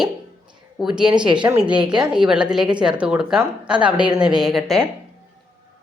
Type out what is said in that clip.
ഊറ്റിയതിന് ശേഷം ഇതിലേക്ക് ഈ വെള്ളത്തിലേക്ക് ചേർത്ത് കൊടുക്കാം. അത് അവിടെ ഇരുന്ന് വേകട്ടെ.